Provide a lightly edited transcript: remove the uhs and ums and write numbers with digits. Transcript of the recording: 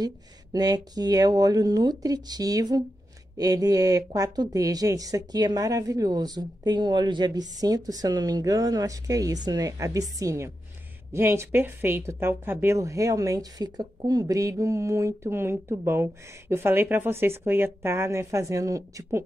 Né, que é o óleo nutritivo, ele é 4D, gente, isso aqui é maravilhoso. Tem um óleo de absinto, se eu não me engano, acho que é isso, né, abissínia. Gente, perfeito, tá? O cabelo realmente fica com um brilho muito, muito bom. Eu falei pra vocês que eu ia tá, né, fazendo, tipo,